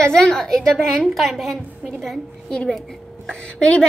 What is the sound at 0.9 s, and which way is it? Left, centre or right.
Speech, centre.